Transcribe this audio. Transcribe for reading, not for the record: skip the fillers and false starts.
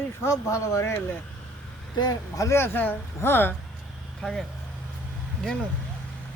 সব ভালো বারে এলে তে ভালো আছে। হ্যাঁ। থাকে কেন?